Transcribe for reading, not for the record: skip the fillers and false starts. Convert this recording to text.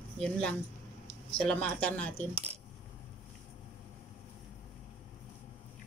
Yun lang. Salamatan natin.